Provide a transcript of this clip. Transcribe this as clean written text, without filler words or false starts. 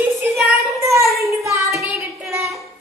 രണ്ടും നാരങ്ങ കിട്ടണേ.